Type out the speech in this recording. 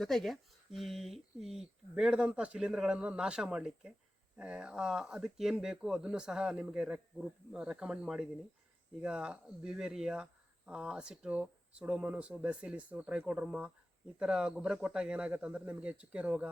ಜೊತೆಗೆ ಈ ಈ ಬೇಡದಂಥ ಶಿಲೀಂಧ್ರಗಳನ್ನು ನಾಶ ಮಾಡಲಿಕ್ಕೆ ಅದಕ್ಕೆ ಏನು ಬೇಕು ಅದನ್ನು ಸಹ ನಿಮಗೆ ಗ್ರೂಪ್ ರೆಕಮೆಂಡ್ ಮಾಡಿದ್ದೀನಿ. ಈಗ ಬಿವೇರಿಯಾ, ಅಸಿಟೋ, ಸುಡೋಮೋನಸು, ಬೆಸಿಲಿಸು, ಟ್ರೈಕೋಡರ್ಮಾ ಈ ಥರ ಗೊಬ್ಬರ ಕೊಟ್ಟಾಗ ಏನಾಗುತ್ತೆ ಅಂದರೆ ನಿಮಗೆ ಚುಕ್ಕೆ ರೋಗ.